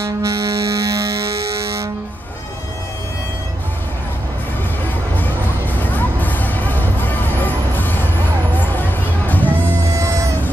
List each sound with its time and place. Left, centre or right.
0.0 s music: right
5.8 s music: left
9.9 s a sound: right